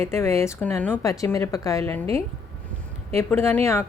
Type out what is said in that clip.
అయితే వేసుకున్నాను పచ్చిమిరపకాయలండి. ఎప్పుడు కానీ.